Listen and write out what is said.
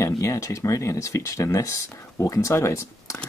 Yeah, Chase Meridian is featured in this, Walking Sideways.